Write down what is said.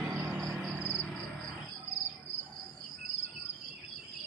(no speech)